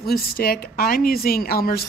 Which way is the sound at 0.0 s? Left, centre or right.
Left.